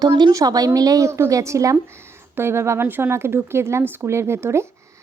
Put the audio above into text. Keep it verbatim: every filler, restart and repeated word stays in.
প্রথম দিন সবাই মিলেই একটু গেছিলাম। তো এবার বাবান সোনাকে ঢুকিয়ে দিলাম স্কুলের ভেতরে।